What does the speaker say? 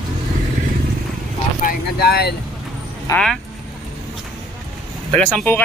Kakain ka dahil. Ha? Taga 10.